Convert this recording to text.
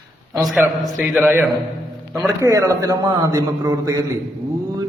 നമസ്കാരം, ശ്രീധരായാണ്. നമ്മുടെ കേരളത്തിലെ മാധ്യമ പ്രവർത്തകരില്ലേ, ഒരു